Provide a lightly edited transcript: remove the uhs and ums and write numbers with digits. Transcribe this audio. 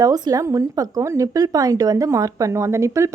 ப்ளவுஸில் முன்பக்கம் nibble point வந்து மார்க் பண்ணும். அந்த நிப்பிள்